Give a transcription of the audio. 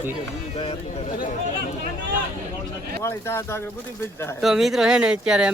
તો મિત્રો હે ને અત્યારે.